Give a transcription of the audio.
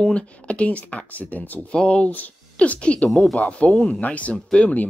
Against accidental falls. Just keep the mobile phone nice and firmly in